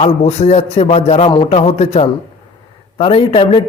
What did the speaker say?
বসে যাচ্ছে বা যারা মোটা হতে চান তারা এই ট্যাবলেট।